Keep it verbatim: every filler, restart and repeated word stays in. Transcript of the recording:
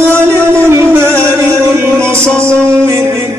الخالق البارئ المصور.